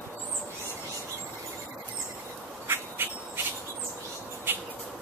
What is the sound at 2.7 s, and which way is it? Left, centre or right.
Insect, right.